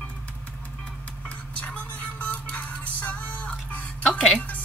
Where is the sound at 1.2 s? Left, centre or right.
Left.